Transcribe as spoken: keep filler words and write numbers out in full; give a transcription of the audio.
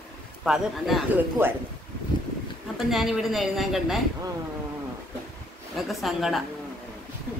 അപ്പം അത് എടുത്ത് വെക്കുമായിരുന്നു. അപ്പം ഞാനിവിടെ നിന്ന് എഴുന്നേക്കട്ടെ. ഇതൊക്കെ സങ്കടം.